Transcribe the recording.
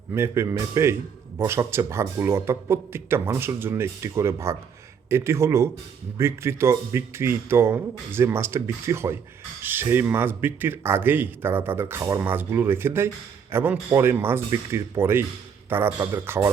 মেপে মেপেই বসাচ্ছে ভাগগুলো, অর্থাৎ প্রত্যেকটা মানুষের জন্য একটি করে ভাগ। এটি হলো বিক্রিত যে মাছটা বিক্রি হয় সেই মাছ বিক্রির আগেই তারা তাদের খাওয়ার মাছগুলো রেখে দেয় এবং পরে মাছ বিক্রির পরেই তারা তাদের খাওয়ার।